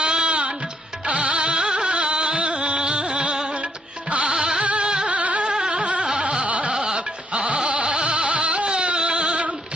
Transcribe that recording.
ஆ ஆ.